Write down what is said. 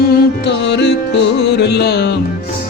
করলাম।